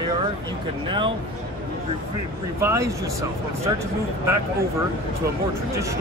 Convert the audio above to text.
You can now revise yourself and start to move back over to a more traditional.